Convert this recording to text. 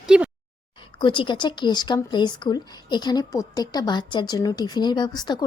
কি? কচিকাঁচা ক্রেশ কাম play school, এখানে প্রত্যেকটা বাচ্চার জন্য টিফিনের ব্যবস্থা।